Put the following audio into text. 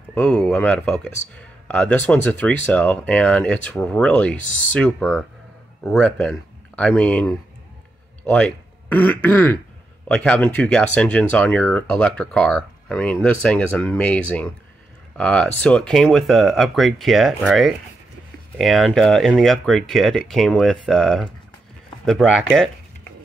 Oh, I'm out of focus. This one's a 3-cell, and it's really super ripping. I mean, like having two gas engines on your electric car. I mean, this thing is amazing. So it came with a upgrade kit, right? And in the upgrade kit, it came with the bracket.